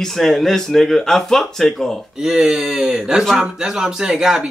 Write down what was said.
Saying this, nigga. I fuck Takeoff. Yeah, that's why I'm saying gotta be.